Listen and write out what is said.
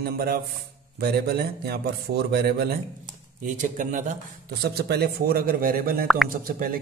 Number of variable हैं, तो यहाँ पर 4 वेरिएबल हैं, यही चेक करना था। तो सबसे पहले 4 अगर वेरिएबल हैं तो हम सबसे पहले।